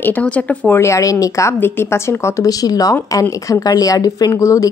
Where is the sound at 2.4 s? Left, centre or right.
Left.